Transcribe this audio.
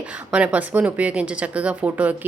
మన పసుపును ఉపయోగించి చక్కగా ఫోటోకి.